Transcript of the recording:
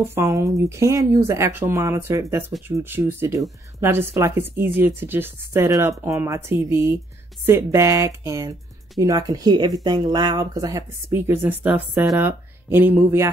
Phone. You can use an actual monitor if that's what you choose to do, but I just feel like it's easier to just set it up on my TV, sit back, and you know, I can hear everything loud because I have the speakers and stuff set up. Any movie I